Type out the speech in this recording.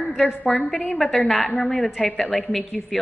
They're form-fitting, but they're not normally the type that like make you feel